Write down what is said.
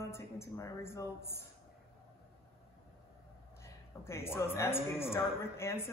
Take me to my results. Okay, so it's asking start with answer.